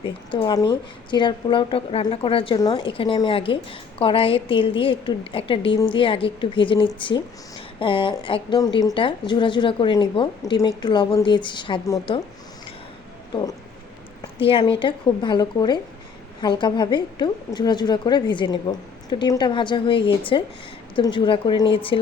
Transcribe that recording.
তো আমি চিড়ার পোলাওটা রান্না করার জন্য এখানে আমি আগে কড়াইয়ে তেল দিয়ে একটু একটা ডিম দিয়ে আগে একটু ভেজে নিচ্ছি। একদম ডিমটা ঝুরা ঝুরা করে নিব। ডিমে একটু লবণ দিয়েছি স্বাদ মতো। তো দিয়ে আমি এটা খুব ভালো করে হালকাভাবে একটু ঝুরা ঝুরা করে ভেজে নেব। তো ডিমটা ভাজা হয়ে গিয়েছে, একদম ঝুরা করে নিয়েছিলাম।